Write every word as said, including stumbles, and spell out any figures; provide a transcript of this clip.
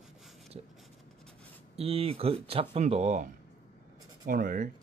이 그 작품도 오늘.